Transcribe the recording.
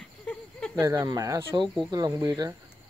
Đây là mã số của cái lon bia đó.